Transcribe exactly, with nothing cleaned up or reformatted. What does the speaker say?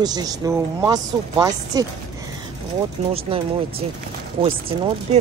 Мышечную массу, пасти. Вот нужно ему эти кости. Но вот.